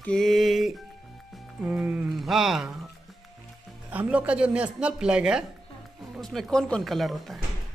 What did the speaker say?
कि हाँ, हम लोग का जो नेशनल फ्लैग है उसमें कौन कौन कलर होता है?